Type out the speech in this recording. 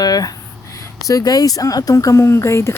So guys, ang atong kamunggay.